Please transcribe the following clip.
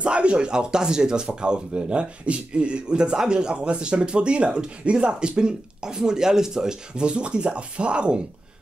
Sage ich Euch auch, dass ich etwas verkaufen will. Ne? Und dann sage ich Euch auch, was ich damit verdiene. Und wie gesagt, ich bin offen und ehrlich zu Euch und versuche diese Erfahrung.